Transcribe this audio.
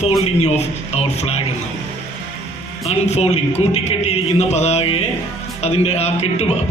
Unfolding of our flag എന്നാണ്. Unfolding, കൂട്ടിക്കെട്ടിയിരിക്കുന്ന പതാകയെ അതിന്റെ ആ കെട്ട്.